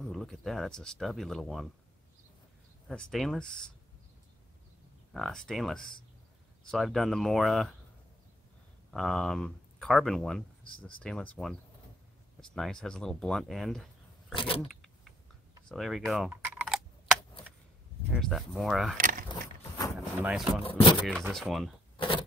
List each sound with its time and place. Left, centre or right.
0.0 s speech: centre
2.9 s speech: centre
5.1 s speech: centre
8.9 s speech: centre
14.3 s a sound: left
14.7 s keys jangling: centre
15.7 s typing: centre
18.1 s speech: centre
18.9 s keys jangling: right
20.2 s speech: centre
20.6 s a sound: left
21.3 s speech: centre
21.9 s a sound: left